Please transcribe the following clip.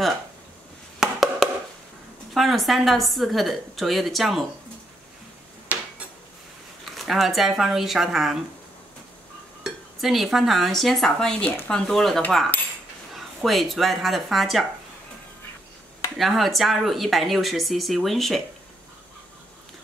放入3到4克的左右的酵母，然后再放入一勺糖。这里放糖先少放一点，放多了的话会阻碍它的发酵。然后加入160 cc 温水。